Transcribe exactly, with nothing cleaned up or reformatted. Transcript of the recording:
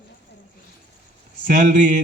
Salary.